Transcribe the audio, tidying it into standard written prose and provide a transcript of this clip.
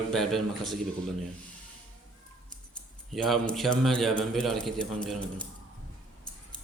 Berber makası gibi kullanıyor. Ya mükemmel ya, ben böyle hareket yapan görmedim.